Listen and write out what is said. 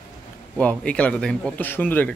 Wow, এই কালারটা দেখেন কত সুন্দর একটা।